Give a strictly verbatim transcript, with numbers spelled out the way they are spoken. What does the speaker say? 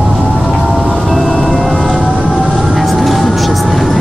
Następny przystanek.